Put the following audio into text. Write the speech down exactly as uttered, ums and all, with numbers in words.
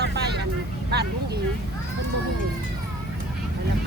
ไปอันบ้านลุงอิงเพิ่นบ่ฮู้ แล้ว